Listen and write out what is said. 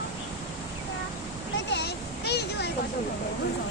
佢哋都係。